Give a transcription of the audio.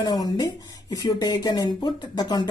ఉండి if you take an input, the control.